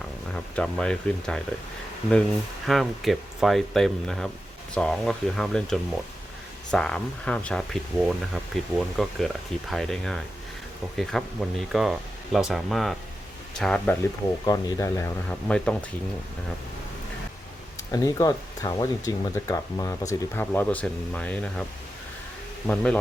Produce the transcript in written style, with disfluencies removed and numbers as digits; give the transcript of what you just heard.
นะครับจำไว้ขึ้นใจเลย 1. ห้ามเก็บไฟเต็มนะครับ 2 ก็คือห้ามเล่นจนหมด 3. ห้ามชาร์จผิดโวลต์นะครับ ผิดโวลต์ก็เกิดอัคคีภัยได้ง่าย โอเคครับ วันนี้ก็เราสามารถ ชาร์จแบต LiPo ก้อนนี้ได้แล้วนะครับ ไม่ต้องทิ้งนะครับ อันนี้ก็ถามว่าจริง ๆ มันจะกลับมาประสิทธิภาพ 100%ไหมนะครับ มันไม่